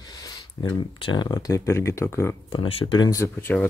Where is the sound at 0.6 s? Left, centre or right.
Left.